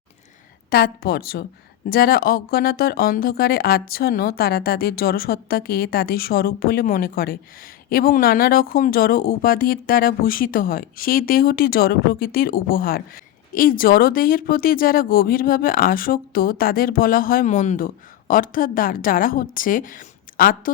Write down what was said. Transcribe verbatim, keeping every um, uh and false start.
তাৎপর্য: যারা অজ্ঞানতার অন্ধকারে আচ্ছন্ন, তারা তাদের জড়সত্তাকে তাদের স্বরূপ বলে মনে করে এবং নানা রকম জড় উপাধির দ্বারা ভূষিত হয়। সেই দেহটি জড় প্রকৃতির উপহার। এই জড়দেহের প্রতি যারা গভীরভাবে আসক্ত, তাদের বলা হয় মন্দ, অর্থাৎ যারা হচ্ছে আত্ম।